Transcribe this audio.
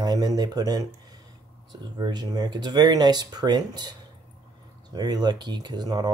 Diamond they put in. This is Virgin America. It's a very nice print. It's very lucky because not all.